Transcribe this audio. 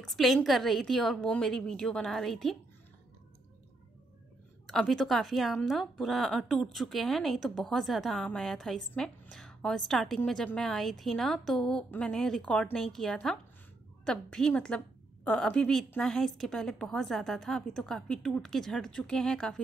Explain कर रही थी और वो मेरी वीडियो बना रही थी। अभी तो काफ़ी आम ना पूरा टूट चुके हैं, नहीं तो बहुत ज़्यादा आम आया था इसमें। और स्टार्टिंग में जब मैं आई थी ना तो मैंने रिकॉर्ड नहीं किया था, तब भी मतलब अभी भी इतना है, इसके पहले बहुत ज़्यादा था। अभी तो काफ़ी टूट के झड़ चुके हैं, काफ़ी।